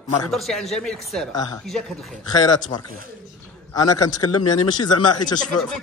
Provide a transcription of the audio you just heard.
مرحبا. ودرتي عن جميع الكسابه. كي جاك هذا الخير؟ خيرات تبارك الله. أنا كنتكلم يعني ماشي زعما حيت.